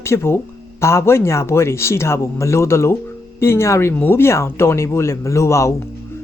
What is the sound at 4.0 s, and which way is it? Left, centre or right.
Speech, left.